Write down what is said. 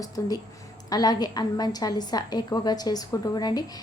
వస్తుంది. అలాగే హనుమాన్ చాలీసా ఎక్కువగా చేసుకుంటూ ఉండండి.